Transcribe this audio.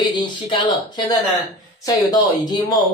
已经吸干了，现在呢，下水道已经冒。